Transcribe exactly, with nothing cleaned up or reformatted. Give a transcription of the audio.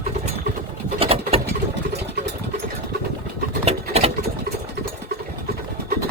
(no speech)